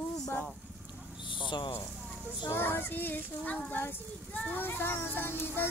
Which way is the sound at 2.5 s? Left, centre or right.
Left.